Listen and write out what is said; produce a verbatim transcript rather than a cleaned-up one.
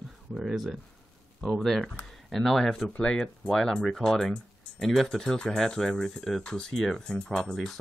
Where is it? Over there. And now I have to play it while I'm recording, and you have to tilt your head to every uh, to see everything properly.